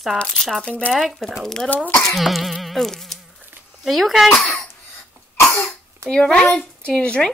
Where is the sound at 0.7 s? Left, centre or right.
Left.